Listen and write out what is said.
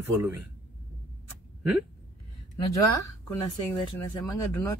Following. Unajua kuna saying that inasemanga, do not.